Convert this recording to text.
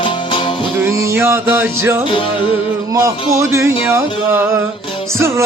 Bu dünyada canım, ah bu dünyada. Sırra.